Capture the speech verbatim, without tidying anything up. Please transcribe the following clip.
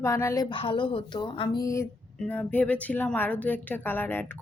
বানালে ভালো হতো। আমি ভেবেছিলাম আরও দু একটা কালার অ্যাড।